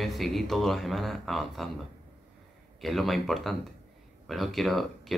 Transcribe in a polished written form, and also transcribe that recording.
Seguir todas las semanas avanzando, que es lo más importante. Por eso quiero.